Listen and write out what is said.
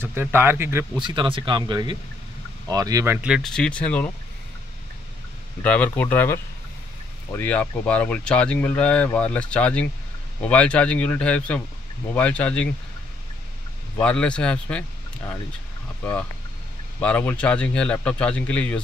सकते हैं। टायर की ग्रिप उसी तरह से काम करेगी। और ये वेंटिलेटेड सीट्स हैं दोनों, ड्राइवर को ड्राइवर। और ये आपको 12 वोल्ट चार्जिंग मिल रहा है, wireless charging, mobile charging unit है इसमें, mobile charging wireless है इसमें। आपका 12 वोल्ट चार्जिंग है, लैपटॉप चार्जिंग के लिए।